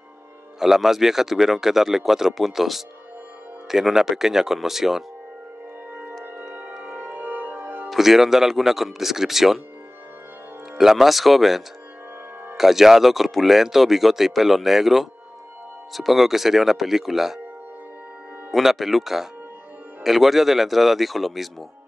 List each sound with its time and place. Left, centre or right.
0.6 s speech: centre
6.8 s music: right
7.9 s speech: centre
10.8 s speech: centre
18.5 s speech: centre